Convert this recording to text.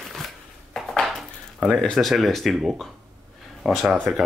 ¿Vale? Este es el Steelbook. Vamos a acercar.